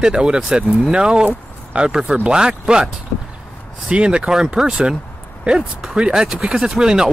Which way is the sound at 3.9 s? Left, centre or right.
Centre.